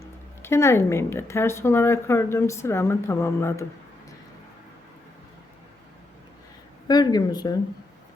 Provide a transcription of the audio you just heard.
Kenar ilmeğimi de ters olarak ördüm. Sıramı tamamladım. Örgümüzün